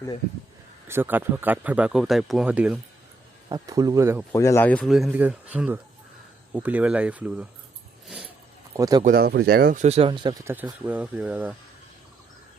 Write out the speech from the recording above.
সব কাঠ ফাট বার করবো, তাই পুরো ঘর দিকে গেলাম। আর ফুলগুলো দেখো, মজা লাগে ফুলগুলো এখান থেকে, সুন্দর উপি লেভেল লাগে ফুলগুলো। কত গোদা ফুল জায়গা, চাপ চাপ চাপ গোদা ফুল দাদা।